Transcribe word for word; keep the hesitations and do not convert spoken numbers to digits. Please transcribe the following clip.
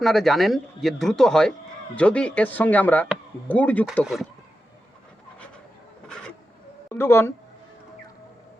আপনারা জানেন যে দ্রুত হয় যদি এর সঙ্গে আমরা গুড় যুক্ত করি। বন্ধুগণ।